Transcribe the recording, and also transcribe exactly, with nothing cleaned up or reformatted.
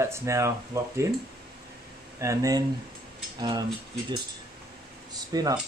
That's now locked in, and then um, you just spin up.